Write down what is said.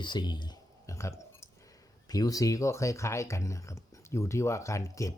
4นะครับ ผิวสีก็คล้ายๆกันนะครับ อยู่ที่ว่าการเก็บ